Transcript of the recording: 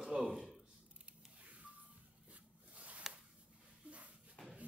Closures.